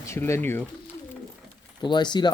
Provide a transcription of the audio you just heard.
Kirleniyor. Dolayısıyla